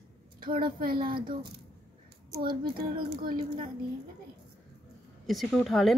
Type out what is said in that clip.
थोड़ा फैला दो, और भी तो रंगोली बनानी है मैंने। इसी को उठा लेना।